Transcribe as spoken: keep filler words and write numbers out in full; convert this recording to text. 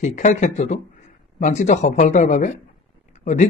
শিক্ষাৰ ক্ষেত্ৰতো বাঞ্ছিত সফলতাৰ বাবে অধিক।